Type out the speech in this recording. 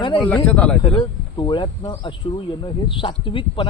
नाही, लक्षात आलाय. खरं डोळ्यातनं अश्रू येणं हे सात्विकपणा.